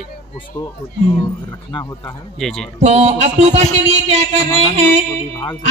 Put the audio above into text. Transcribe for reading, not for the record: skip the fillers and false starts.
उसको रखना होता है। जी जी। तो अक्टूबर के लिए क्या कर रहे हैं? विभाग।